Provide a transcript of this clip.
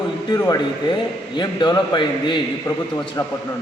ఇంటీరు అడిగితే ఏం డెవలప్ అయింది ఈ ప్రభుత్వం వచ్చినప్పటి నుండి?